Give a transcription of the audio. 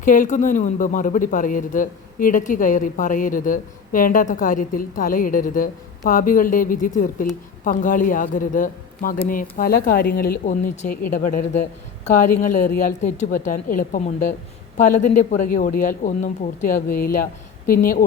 കേൾക്കുന്നതിന് മുൻപ് മറുപടി പറയരുത്. ഇടയ്ക്ക് കയറി പറയരുത്. വേണ്ടാത്ത കാര്യത്തിൽ തലയിടരുത്. പാപികളുടെ വിധി തീർപ്പിൽ പങ്കാളിയാകരുത്. മകനെ, പല കാര്യങ്ങളിൽ ഒന്നിച്ച് ഇടപെടരുത്. കാര്യങ്ങൾ ഏറിയാൽ തെറ്റുപറ്റാൻ എളുപ്പമുണ്ട്. പലതിന്റെ പുറകെ ഓടിയാൽ ഒന്നും പൂർത്തിയാകുകയില്ല. പിന്നെ.